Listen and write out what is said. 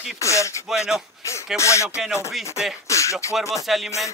Hipster, bueno, qué bueno que nos viste. Los cuervos se alimentan.